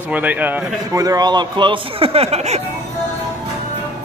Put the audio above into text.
Where they're all up close.